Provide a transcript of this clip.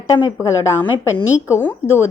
கட்டமைப்புகளோட அமைப்பை நீக்கவும் இது.